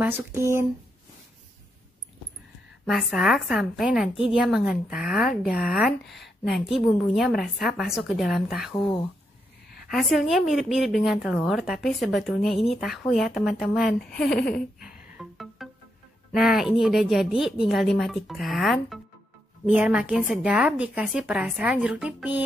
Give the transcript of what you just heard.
Masukin. Masak sampai nanti dia mengental dan nanti bumbunya meresap masuk ke dalam tahu. Hasilnya mirip-mirip dengan telur, tapi sebetulnya ini tahu ya teman-teman. Nah, ini udah jadi, tinggal dimatikan. Biar makin sedap dikasih perasan jeruk nipis.